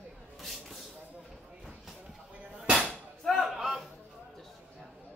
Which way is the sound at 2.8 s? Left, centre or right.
Centre.